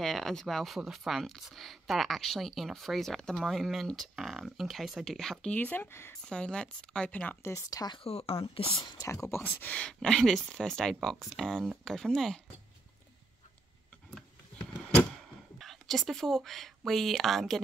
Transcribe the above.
As well for the fronts that are actually in a freezer at the moment, in case I do have to use them. So let's open up this tackle box, no, this first aid box, and go from there. Just before we get